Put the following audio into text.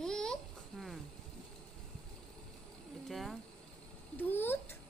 মুখ। এটা দুধ।